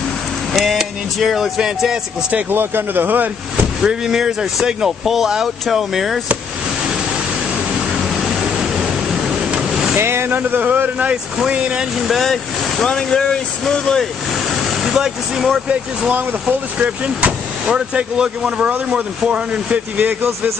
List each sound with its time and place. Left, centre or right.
0.5 s music: centre
0.7 s speech: centre
2.5 s speech: right
3.8 s speech: centre
8.2 s pink noise: centre
9.9 s speech: right
12.0 s speech: centre
12.8 s speech: centre
14.5 s speech: centre
16.4 s speech: right
17.6 s speech: centre